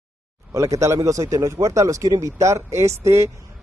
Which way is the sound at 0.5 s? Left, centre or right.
Right.